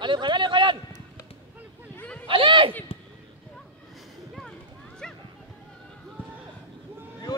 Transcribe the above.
Allez Brian, allez Brian. Allez.